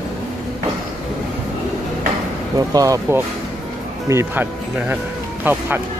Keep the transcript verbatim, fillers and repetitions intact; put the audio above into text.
แล้วก็พวก มีผัดนะฮะข้าวผัด